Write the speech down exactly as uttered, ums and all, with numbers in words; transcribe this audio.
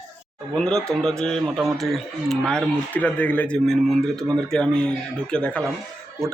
তো বন্ধুরা, তোমরা যে মোটামুটি মায়ের মূর্তিটা দেখলে, যে মেন মন্দিরে তোমাদেরকে আমি ঢুকে দেখালাম, ওটা।